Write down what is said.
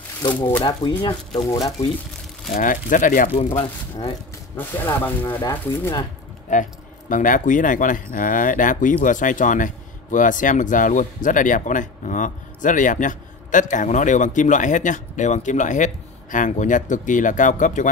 Đồng hồ đá quý nhá, đồng hồ đá quý. Đấy, rất là đẹp luôn các bác này. Đấy, nó sẽ là bằng đá quý như này. Đây, bằng đá quý này con này. Đấy, đá quý vừa xoay tròn này, vừa xem được giờ luôn, rất là đẹp các bác này. Đó, rất là đẹp nhá. Tất cả của nó đều bằng kim loại hết nhá, đều bằng kim loại hết. Hàng của Nhật cực kỳ là cao cấp cho các bác.